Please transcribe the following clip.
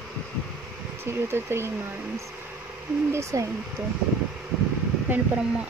0 to 3 months. Anong design to? Ayun, parang mga